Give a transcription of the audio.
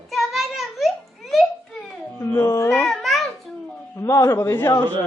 No. W morzu, bo w jeziorze.